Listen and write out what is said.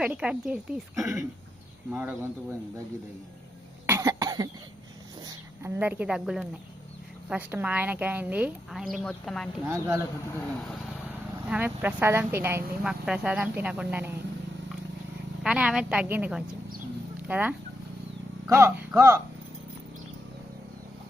Cut చేసి తీసుకు. మాడ గొంతు పోయింది దగ్గి దగ్గి. అందరికీ దగ్గులు ఉన్నాయి. ఫస్ట్ మా ఆయనకి అయింది, అయింది మొత్తం అంటే. నాకు గాలి కుట్టుకుంది. ఆమె ప్రసాదం తినైంది, మాకు ప్రసాదం తినకుండానే అయింది. కానీ ఆమె తగ్గింది కొంచెం కదా. కా కా.